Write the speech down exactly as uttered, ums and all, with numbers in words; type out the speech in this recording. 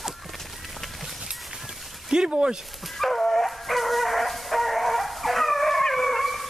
Get it, boys.